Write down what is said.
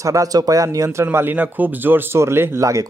सादा चौपाया नियन्त्रणमा लिन खुब जोरसोरले लागेको।